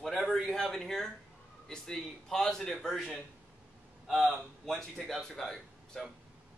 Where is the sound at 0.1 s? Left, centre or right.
Centre.